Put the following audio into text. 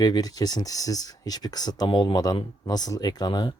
Birebir kesintisiz, hiçbir kısıtlama olmadan nasıl ekranı